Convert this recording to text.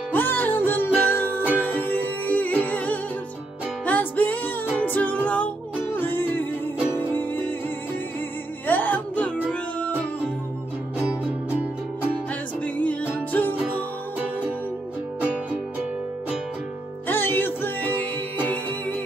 When the night has been too lonely and the road has been too long, and you think.